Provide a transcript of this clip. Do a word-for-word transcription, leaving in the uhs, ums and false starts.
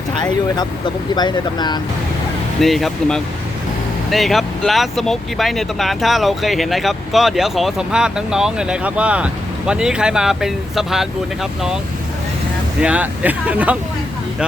ใช้ด้วยครับสโมกกี้ไบค์ในตำนาน นี่ครับมา นี่ครับร้านสโมกกี้ไบค์ในตำนานถ้าเราเคยเห็นนะครับ ก็เดี๋ยวขอสัมภาษณ์น้องๆเลยนะครับว่า วันนี้ใครมาเป็นสะพานบุญนะครับน้อง เนี่ยฮะ น้อง